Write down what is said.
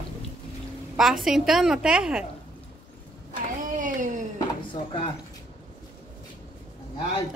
Tá sentando na terra? Aê! Socar. Ai.